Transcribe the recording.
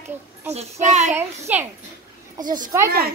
And share, share, share. And subscribe.